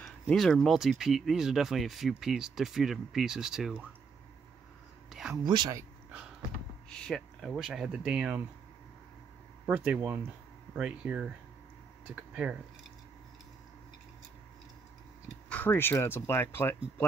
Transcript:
These are multi-piece. These are definitely a few different pieces too. Damn, I wish I had the damn birthday one right here to compare it. I'm pretty sure that's a black